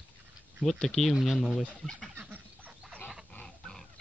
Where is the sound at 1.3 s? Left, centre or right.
Centre.